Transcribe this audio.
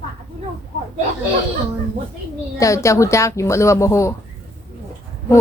เจ้าฮู้จักอยู่บ่หรือว่าบ่ฮู้?